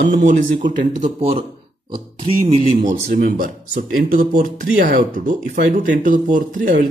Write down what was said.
1 mole is equal to 10 to the power 3 millimoles, remember. So 10 to the power 3 I have to do. If I do 10 to the power 3, I will